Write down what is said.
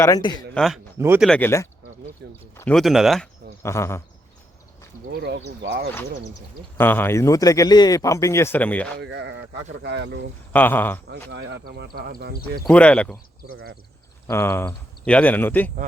Current నూతిలోకి వెళ్ళే నూతున్నదా? ఆహాహా. Bore బాగా దూరం ఉంటుంది. ఆహా, ఇది నూతిలోకి వెళ్ళి పంపింగ్ చేస్తారేమో ఇక. కాకరకాయలు, వంకాయ, టమాటా, దానికి. కూరగాయలకు. కూరగాయలు. ఇది అదేనా నూతి?